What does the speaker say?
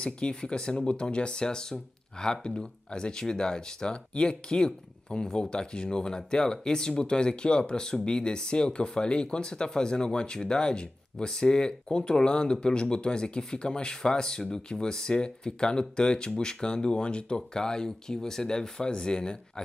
Esse aqui fica sendo o botão de acesso rápido às atividades, tá? E aqui, vamos voltar aqui de novo na tela, esses botões aqui, ó, para subir e descer, é o que eu falei, quando você está fazendo alguma atividade, você controlando pelos botões aqui fica mais fácil do que você ficar no touch buscando onde tocar e o que você deve fazer, né?